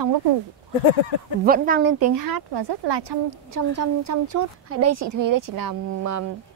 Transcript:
Trong lúc ngủ vẫn vang lên tiếng hát và rất là chăm chăm chăm chăm chút. Hay đây chị Thùy, đây chỉ là.